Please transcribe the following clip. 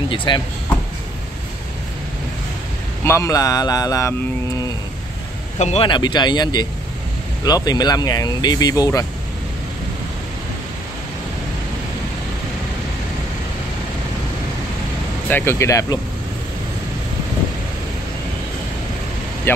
Anh chị xem. Mâm là không có cái nào bị trầy nha anh chị. Lốp thì 15.000 đi vi vu rồi. Xe cực kỳ đẹp luôn.